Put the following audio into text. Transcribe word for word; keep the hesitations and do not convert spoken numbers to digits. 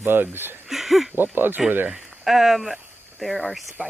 Bugs. What bugs were there? Um, there are spiders.